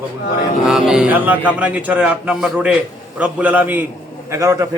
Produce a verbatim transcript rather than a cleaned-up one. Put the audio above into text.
কবুল করেন। আমিন। আল্লাহ, কামরাঙ্গীরচরের আট নম্বর রোডে রব্বুল আলামিন এগারোটা।